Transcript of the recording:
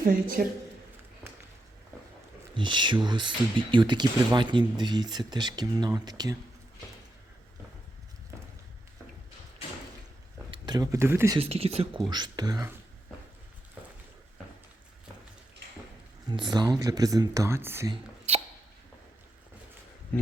Вечір. Нічого собі. І отакі приватні, дивіться, теж кімнатки. Треба подивитися, скільки це коштує. Зал для презентацій.